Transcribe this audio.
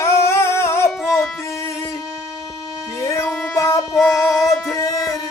কেউ বা পথের।